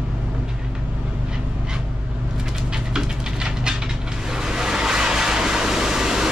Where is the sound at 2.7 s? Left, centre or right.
Right.